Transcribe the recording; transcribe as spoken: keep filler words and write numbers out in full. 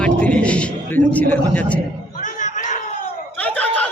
আটত্রিশ যাচ্ছিল, এখন যাচ্ছে।